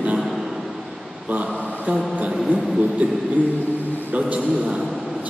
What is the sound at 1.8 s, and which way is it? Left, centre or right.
Speech, right.